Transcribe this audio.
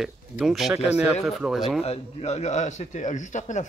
Donc chaque année après floraison. Ouais, c'était juste après la